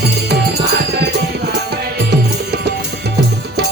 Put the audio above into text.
बांगडी बांगडी.